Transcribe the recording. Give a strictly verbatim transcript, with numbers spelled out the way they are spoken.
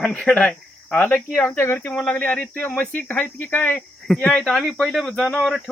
भानगड आहे. आलं की आमच्या घरचे म्हणू लागले, अरे तुझ्या म्हशी आहेत की काय हे आहेत, आम्ही पहिले जनावर.